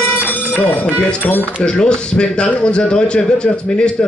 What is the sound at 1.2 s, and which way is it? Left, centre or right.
Speech, left.